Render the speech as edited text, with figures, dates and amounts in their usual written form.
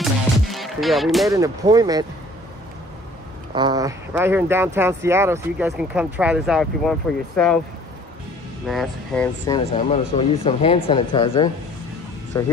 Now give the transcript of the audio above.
So yeah, we made an appointment right here in downtown Seattle, so you guys can come try this out if you want for yourself. Mask, hand sanitizer. I'm gonna show you some hand sanitizer. So here.